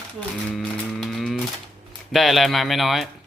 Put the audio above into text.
ได้อะไรมาแม่น้อย